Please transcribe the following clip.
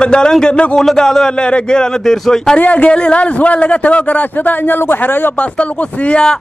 Galanka dheg uu la gaado la ere geelana deersoy. Aryaa geel ilaalis waa laga tago, garaashada inya lagu xereeyo baasta lagu siiyaa.